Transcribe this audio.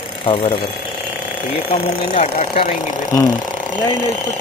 हाँ, बराबर. तो ये कम होंगे ना, अच्छा रहेंगे फिर. नहीं, इसको.